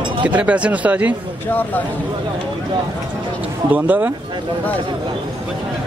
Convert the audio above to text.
کتنے پیسے نے استاد جی؟ 4 لکھ۔ دواندا وا؟